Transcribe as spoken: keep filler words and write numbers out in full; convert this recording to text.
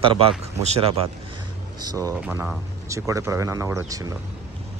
బాగ్ Musheerabad. So మన చికోడి ప్రవీణ్ అన్న కూడా వచ్చిండు.